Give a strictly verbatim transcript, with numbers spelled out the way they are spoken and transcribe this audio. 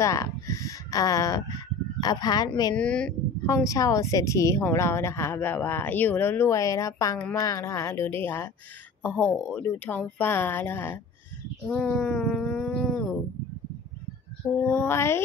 จาก อ่า อพาร์ตเมนต์ห้องเช่าเศรษฐีของเรานะคะ แบบว่าอยู่แล้วรวยนะปังมากนะคะ ดูดิคะโอ้โห ดูท้องฟ้านะคะ อืม สวย